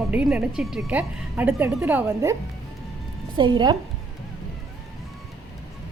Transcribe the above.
அப்படின்னு நினச்சிட்ருக்கேன். அடுத்தடுத்து நான் வந்து செய்கிறேன்.